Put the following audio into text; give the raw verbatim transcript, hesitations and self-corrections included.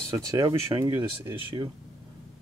So today I'll be showing you this issue.